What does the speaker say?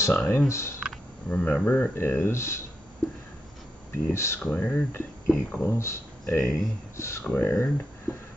Sines, remember, is b squared equals a squared.